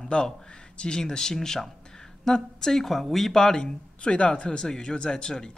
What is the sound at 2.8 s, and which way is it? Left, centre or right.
Speech, centre.